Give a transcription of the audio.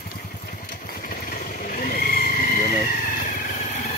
Buenas.